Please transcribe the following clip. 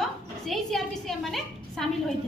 ସେହି CRPCM ମାନେ ସାମିଲ ହୋଇଥିଲେ।